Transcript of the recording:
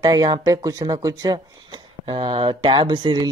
है यहाँ पे कुछ ना कुछ टैब से।